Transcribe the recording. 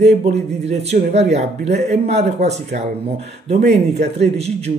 Deboli di direzione variabile e mare quasi calmo. Domenica 13 giugno.